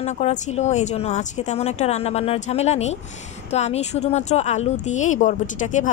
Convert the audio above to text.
রান্না করা ছিল, এই জন্য আজকে তেমন একটা রান্নাবান্নার ঝামেলা নেই। তো আমি শুধুমাত্র আলু দিয়ে এই বরবটিটাকে।